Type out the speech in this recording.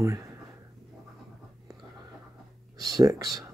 6.